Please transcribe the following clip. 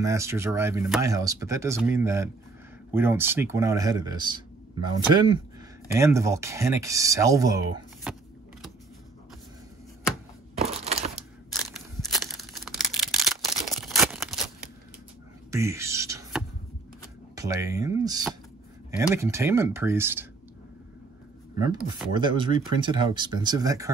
Masters arriving to my house, but that doesn't mean that we don't sneak one out ahead of this. Mountain and the Volcanic Salvo. Beast. Plains. And the Containment Priest. Remember before that was reprinted how expensive that card